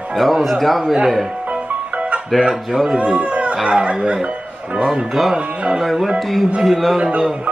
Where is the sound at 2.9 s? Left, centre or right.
Right.